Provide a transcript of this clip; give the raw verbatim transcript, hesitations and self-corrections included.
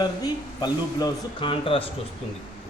పళ్ళు blouse contrast వస్తుంది.